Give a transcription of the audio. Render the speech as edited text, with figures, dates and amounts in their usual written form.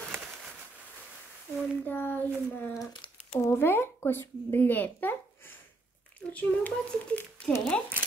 Onda ima ove koje su lijepe. Ćemo ubaciti te.